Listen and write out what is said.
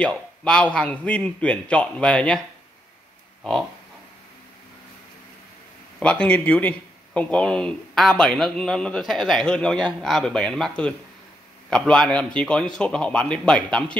Triệu bao hàng zin tuyển chọn về nhé. Đó. Các bác cứ nghiên cứu đi, không có A7 nó sẽ rẻ hơn đâu nhá, A77 nó mắc hơn. Cặp loa này thậm chí có những shop họ bán đến 7-8 triệu.